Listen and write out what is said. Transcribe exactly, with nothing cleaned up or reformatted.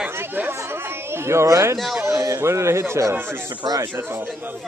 You all right? Where did it hit you? Just surprised, that's all.